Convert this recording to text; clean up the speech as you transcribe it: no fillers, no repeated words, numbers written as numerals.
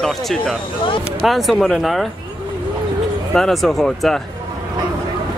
Орчий доо. Хаана суумаар байна, Нара? Нара суух уу? За.